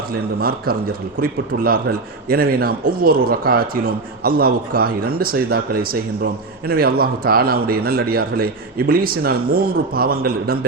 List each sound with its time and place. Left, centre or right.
0.3 s a man's voice: right